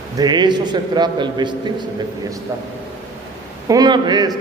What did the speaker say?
De eso se trata el vestirse de fiesta. Una vez